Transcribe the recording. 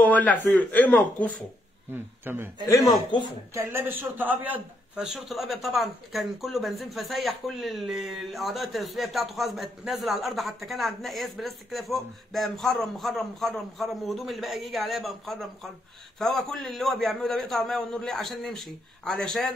ولع فيه، إيه موقفه؟ تمام. إيه موقفه؟ كان لابس شورت أبيض، فالشورت الأبيض طبعا كان كله بنزين، فسيح كل الأعضاء التناسلية بتاعته خالص، بقت نازله على الأرض. حتى كان عندنا قياس بلاستيك كده فوق بقى مخرم مخرم مخرم مخرم، وهدوم اللي بقى يجي عليها بقى مخرم مخرم. فهو كل اللي هو بيعمله ده بيقطع المية والنور ليه؟ عشان نمشي، علشان.